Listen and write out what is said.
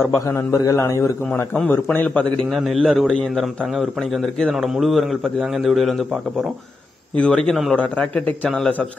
சார்பாக நண்பர்கள் அனைவருக்கும் வணக்கம். விற்பனையில் பார்த்துக்கிட்டிங்கன்னா நெல் அறுவடை இயந்திரம் தாங்க விற்பனைக்கு வந்திருக்கு. இதனோட முழு விவரங்கள் பற்றி தாங்க இந்த வீடியோவில் வந்து பார்க்க போகிறோம். இது வரைக்கும் நம்மளோட டிராக்டர் டெக் சேனலில்.